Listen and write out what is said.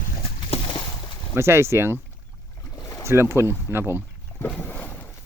ไม่ใช่เสียง เฉลิมพลนะผม